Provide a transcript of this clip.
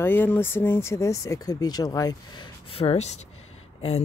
Listening to this, it could be July 1st. And